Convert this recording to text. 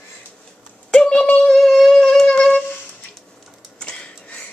Ding, ding, ding.